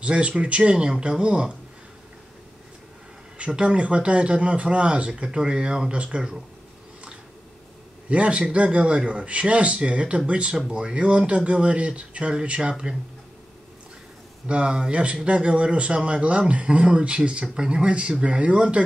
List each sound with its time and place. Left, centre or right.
0.0 s a man's voice: right
3.3 s a man's voice: right
5.2 s a man's voice: right
8.1 s a man's voice: right
14.5 s a man's voice: right